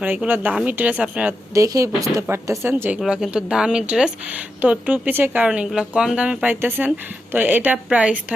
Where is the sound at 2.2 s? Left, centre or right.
Right.